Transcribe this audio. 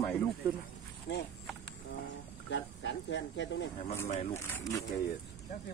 ไหมลูกขึ้น นี่ กันแค่ตรงนี้ ให้มันไม่ลุก ลุกไอ้